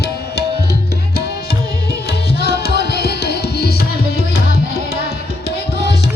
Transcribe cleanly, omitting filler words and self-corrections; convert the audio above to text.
স্বপনে দেখি শ্যাম লইয়া বেড়ায়। এগো।